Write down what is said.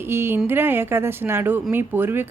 ఈ ఇందిరా ఏకాదశి నాడు మీ పూర్వీకుల